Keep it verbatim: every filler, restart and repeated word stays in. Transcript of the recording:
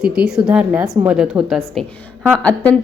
स्थिती सुधारण्यास मदत होत असते. हा अत्यंत.